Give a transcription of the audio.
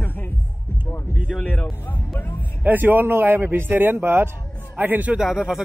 Video le raha hu. As you all know, I am a vegetarian, but I can show the other person.